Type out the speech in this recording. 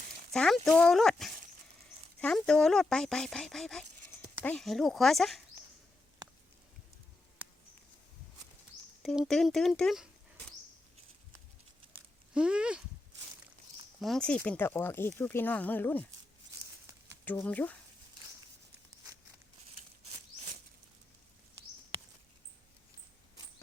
สามตัวโลด สามตัวโลด ไป ไป ไป ไป ไป ไป ให้ลูกขอซะ ตื่น ตื่น ตื่น ตื่น มองสิเป็นตาออกอีกอยู่พี่น้อง มื้อรุ่น จุ่มอยู่